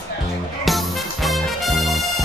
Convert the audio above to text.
(no speech)